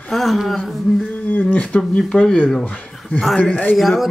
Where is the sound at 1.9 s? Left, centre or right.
Centre.